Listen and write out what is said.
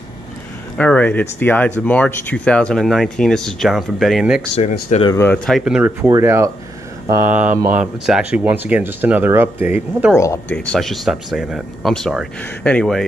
All right, it's the Ides of March 2019. This is John from Betty and Nick's, and instead of typing the report out, it's actually, once again, just another update. Well, they're all updates. I should stop saying that. I'm sorry. Anyway,